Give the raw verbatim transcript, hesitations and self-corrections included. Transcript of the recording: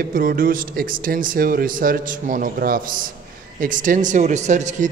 Produced extensive research monographs. Extensive research की।